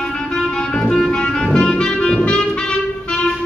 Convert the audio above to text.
(no speech)